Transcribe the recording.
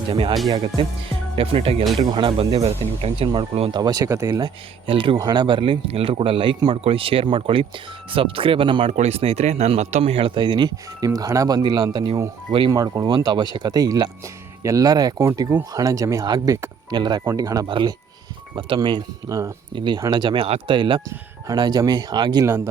ಜಮೆ ಆಗಿ ಆಗುತ್ತೆ. ಡೆಫಿನೆಟಾಗಿ ಎಲ್ರಿಗೂ ಹಣ ಬಂದೇ ಬರುತ್ತೆ. ನೀವು ಟೆನ್ಷನ್ ಮಾಡ್ಕೊಳ್ಳುವಂಥ ಅವಶ್ಯಕತೆ ಇಲ್ಲ. ಎಲ್ರಿಗೂ ಹಣ ಬರಲಿ. ಎಲ್ಲರೂ ಕೂಡ ಲೈಕ್ ಮಾಡ್ಕೊಳ್ಳಿ, ಶೇರ್ ಮಾಡ್ಕೊಳ್ಳಿ, ಸಬ್ಸ್ಕ್ರೈಬನ್ನು ಮಾಡ್ಕೊಳ್ಳಿ. ಸ್ನೇಹಿತರೆ, ನಾನು ಮತ್ತೊಮ್ಮೆ ಹೇಳ್ತಾ ಇದ್ದೀನಿ, ನಿಮ್ಗೆ ಹಣ ಬಂದಿಲ್ಲ ಅಂತ ನೀವು ವರಿ ಮಾಡ್ಕೊಳ್ಳುವಂಥ ಅವಶ್ಯಕತೆ ಇಲ್ಲ. ಎಲ್ಲರ ಅಕೌಂಟಿಗೂ ಹಣ ಜಮೆ ಆಗಬೇಕು, ಎಲ್ಲರ ಅಕೌಂಟಿಗೆ ಹಣ ಬರಲಿ. ಮತ್ತೊಮ್ಮೆ ಇಲ್ಲಿ ಹಣ ಜಮೆ ಆಗ್ತಾ ಇಲ್ಲ, ಹಣ ಜಮೆ ಆಗಿಲ್ಲ ಅಂತ.